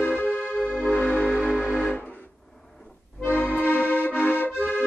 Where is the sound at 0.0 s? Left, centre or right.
Left.